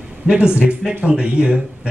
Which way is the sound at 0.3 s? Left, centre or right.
Right.